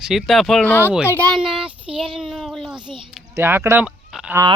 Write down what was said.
સીતાફળ ન હોય. આકડાના શેરનો ઓલો છે. તે આકડા. આ.